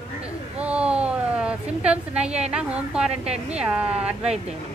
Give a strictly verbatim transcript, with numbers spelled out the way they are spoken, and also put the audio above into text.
वो सिम्टम्स नहीं है ना, होम क्वारंटाइन में एडवाइस देना।